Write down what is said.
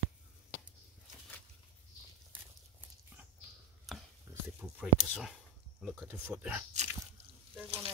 They poop right there, so look at the foot there. There's one.